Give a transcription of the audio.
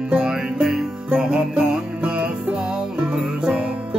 My name among the followers of.